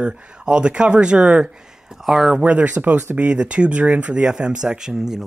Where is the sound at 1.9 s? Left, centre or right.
Centre.